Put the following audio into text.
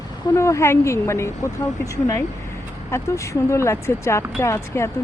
কোনো হ্যাঙ্গিং মানে কোথাও কিছু নাই। এত সুন্দর লাগছে চাঁদটা আজকে, এত।